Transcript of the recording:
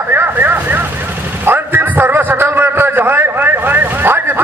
अंतिम सर्वे सेटलमेंट रे जहां आज।